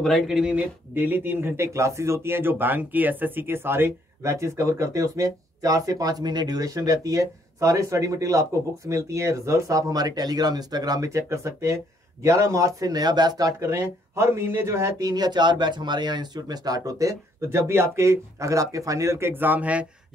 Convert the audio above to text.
Bright academy में daily 3 घंटे classes होती हैं जो बैंक के, एसएससी के सारे बैचेस कवर करते हैं। उसमें 4 से 5 महीने ड्यूरेशन रहती है। सारे स्टडी मटेरियल आपको बुक्स मिलती हैं। रिजल्ट्स आप हमारे टेलीग्राम, इंस्टाग्राम में चेक कर सकते हैं। 11 मार्च से नया बैच स्टार्ट कर रहे हैं। हर महीने जो है 3 या 4 बैच हमारे यहाँ इंस्टीट्यूट में स्टार्ट होते हैं। तो जब भी आपके, अगर आपके फाइनल ईयर के एग्जाम है।